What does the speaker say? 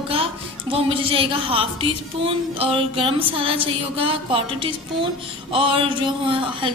होगा वो मुझे चाहिएगा हाफ टी स्पून, और गरम मसाला चाहिए होगा क्वार्टर टी स्पून, और जो।